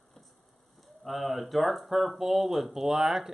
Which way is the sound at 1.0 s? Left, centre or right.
Centre.